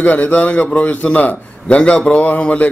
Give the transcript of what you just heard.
నిదానంగా ప్రవహిస్తున్న గంగా ప్రవాహం వల్లే.